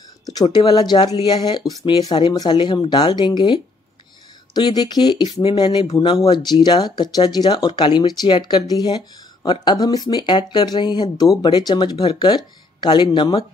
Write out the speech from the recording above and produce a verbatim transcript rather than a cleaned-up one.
तो छोटे वाला जार लिया है, उसमें ये सारे मसाले हम डाल देंगे। तो ये देखिए, इसमें मैंने भुना हुआ जीरा, कच्चा जीरा और काली मिर्ची ऐड कर दी है। और अब हम इसमें ऐड कर रहे हैं दो बड़े चम्मच भरकर काले नमक।